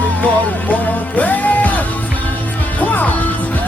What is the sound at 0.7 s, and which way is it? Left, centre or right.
Music, left.